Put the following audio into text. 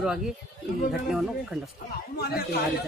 ಈ ಘಟನೆಯನ್ನು ಖಂಡಿಸ್ತೀವಿ.